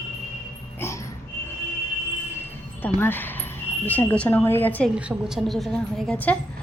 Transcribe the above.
তো আমার বিছানা গোছানো হয়ে গেছে, এগুলো সব গোছানো টোছানো হয়ে গেছে।